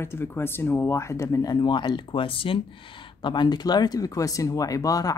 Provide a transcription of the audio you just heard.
Question هو واحدة من أنواع ال question. طبعا declarative question هو عبارة.